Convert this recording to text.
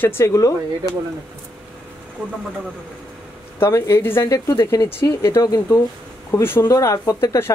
এসেছে এগুলো। এটা বলেন একটু। কোড নাম্বারটা কত? তো আমি এই ডিজাইনটা একটু দেখে নিচ্ছি, এটাও কিন্তু খুবই সুন্দর। আর প্রত্যেকটা।